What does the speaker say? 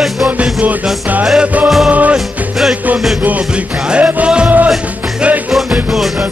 Vem comigo dançar, é boi. Vem comigo brincar, é boi. Vem comigo dançar.